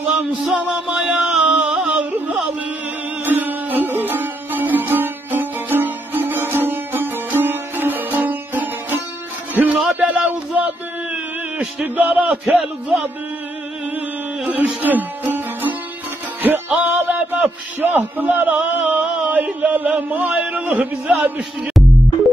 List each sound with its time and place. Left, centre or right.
0.1 s music: centre
9.9 s a sound: centre
11.8 s a man's voice: centre
14.8 s music: right
16.8 s a man's voice: right